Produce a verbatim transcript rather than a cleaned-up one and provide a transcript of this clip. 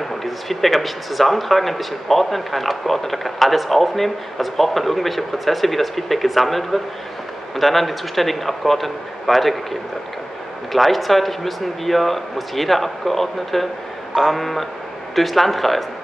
Und dieses Feedback ein bisschen zusammentragen, ein bisschen ordnen. Kein Abgeordneter kann alles aufnehmen. Also braucht man irgendwelche Prozesse, wie das Feedback gesammelt wird und dann an die zuständigen Abgeordneten weitergegeben werden kann. Und gleichzeitig müssen wir, muss jeder Abgeordnete ähm, durchs Land reisen.